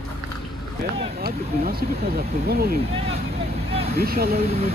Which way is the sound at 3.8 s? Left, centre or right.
Right.